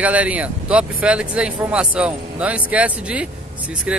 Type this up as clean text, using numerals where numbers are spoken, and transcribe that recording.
Galerinha, Top Félix é informação. Não esquece de se inscrever.